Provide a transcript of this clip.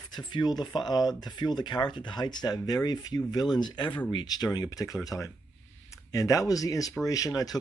To fuel the character to heights that very few villains ever reached during a particular time. And that was the inspiration I took.